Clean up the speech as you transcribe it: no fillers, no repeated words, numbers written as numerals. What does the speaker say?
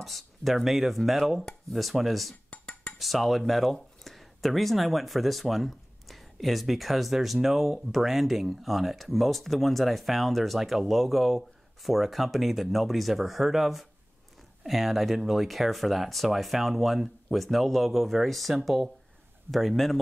They're made of metal. This one is solid metal. The reason I went for this one is because there's no branding on it. Most of the ones that I found, there's like a logo for a company that nobody's ever heard of, and I didn't really care for that. So I found one with no logo, very simple, very minimal.